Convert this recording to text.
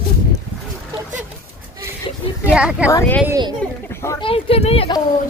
क्या कर रहे हैं ये? ऐसे नहीं है।